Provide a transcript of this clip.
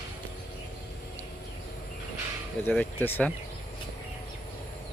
এই যে দেখতেছেন।